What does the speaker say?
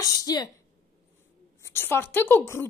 Właśnie 4 grudnia.